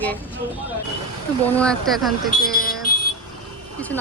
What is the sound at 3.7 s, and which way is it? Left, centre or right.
Speech, centre.